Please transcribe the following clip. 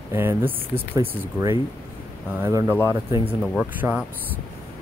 And this place is great. I learned a lot of things in the workshops.